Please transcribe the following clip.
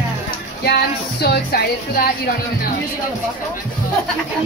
Yeah, I'm so excited for that. You don't even know.